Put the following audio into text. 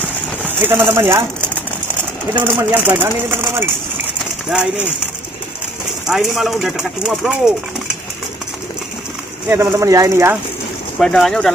Ini teman-teman ya. Ini teman-teman yang bandangan ini teman-teman. Nah ini. Nah ini malah udah dekat semua bro. Ini teman-teman ya, ini ya. Bandangannya udah.